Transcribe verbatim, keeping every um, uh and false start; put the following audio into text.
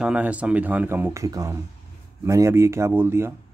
है संविधान का मुख्य काम। मैंने अब ये क्या बोल दिया?